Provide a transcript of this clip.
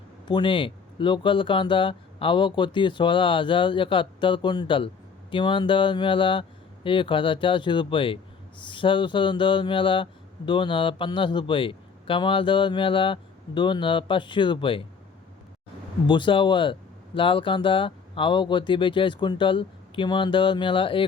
Pune local कांदा आवक होती 16,071 क्विंटल. किमान दर मिळाला 1400 रुपये. सर्वसाधारण दर मिळाला 2050 रुपये. कमाल दर मिळाला 2500 रुपये. भुसावळ लाल कांदा आवक होती 42 क्विंटल. किमान दर मिळाला.